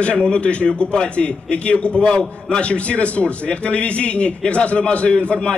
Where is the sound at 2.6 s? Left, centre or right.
Left.